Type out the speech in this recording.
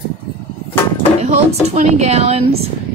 It holds 20 gallons.